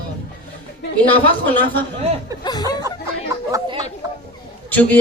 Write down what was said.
Nafa ko nafa. Cubi.